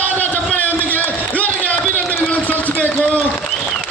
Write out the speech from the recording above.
ಚಪ್ಪಾಳೆಯೊಂದಿಗೆ ಇವರಿಗೆ ಅಭಿನಂದನೆಗಳನ್ನು ಸಲ್ಲಿಸಬೇಕು.